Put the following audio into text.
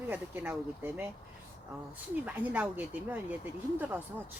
뿌리가 늦게 나오기 때문에 순이 많이 나오게 되면 얘들이 힘들어서.